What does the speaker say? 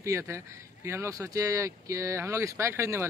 पिए थे। फिर हम लोग सोचे कि हम लोग स्प्राइट खरीदने वाले।